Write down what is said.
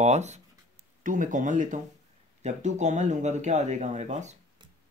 Cos 2 मैं common लेता हूँ, जब 2 कॉमन लूँगा तो क्या आ जाएगा हमारे पास?